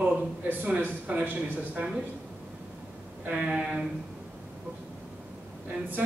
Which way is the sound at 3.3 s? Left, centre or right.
Centre.